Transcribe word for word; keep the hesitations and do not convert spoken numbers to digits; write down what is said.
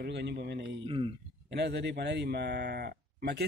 Luka nyimbo imene iyi Mm. inali zoti panali ma.